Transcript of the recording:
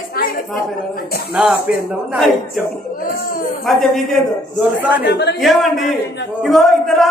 నా పేరు నా ఇష్టం. మధ్య మీకేందో దొరసాని. ఏమండి, ఇగో ఇద్దరు.